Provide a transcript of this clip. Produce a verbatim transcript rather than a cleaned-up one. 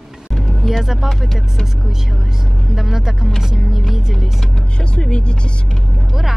Я за папой так соскучилась. Давно так мы с ним не виделись. Сейчас увидитесь. Ура!